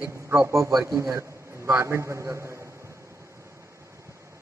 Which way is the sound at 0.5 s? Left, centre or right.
Right.